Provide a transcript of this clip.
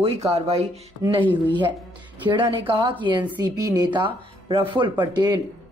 कोई कार्रवाई नहीं हुई है। खेड़ा ने कहा कि एनसीपी नेता प्रफुल्ल पटेल।